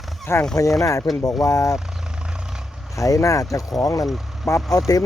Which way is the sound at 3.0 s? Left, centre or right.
Left.